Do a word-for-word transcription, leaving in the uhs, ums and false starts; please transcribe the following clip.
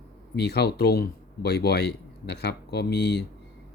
มีเข้าตรงบ่อยๆนะครับ ก็มี